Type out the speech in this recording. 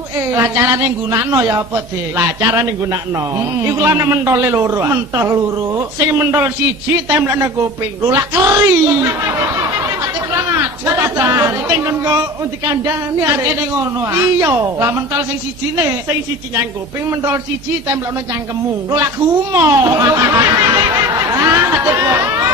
Lah carane nggunakno ya apa, Dik? Lah carane nggunakno, iku lan mentole loro. Mentol loro. Sing mentol siji templekno kuping. Lho lak keri. Ate kurang ajar. Banting kon kok dikandani arek. Arek ngono ah. Iya. Lah mentol sing sijine, Sing siji nyang kuping, mentol siji templekno cangkemmu. Lho lak gumo. Ah, ate kok.